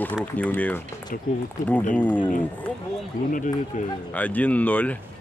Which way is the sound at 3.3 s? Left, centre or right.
Left.